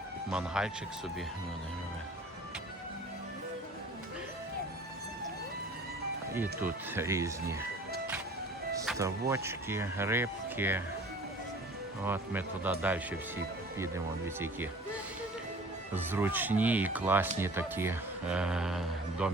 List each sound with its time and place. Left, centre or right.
0.3 s speech: centre
6.3 s speech: centre
8.9 s music: centre
9.3 s speech: centre
12.0 s speech: centre
16.0 s speech: centre